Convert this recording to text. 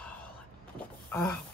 Oh.